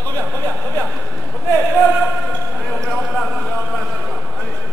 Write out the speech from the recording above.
Reviens, reviens, reviens. Allez, on met en place, on met en place. Allez.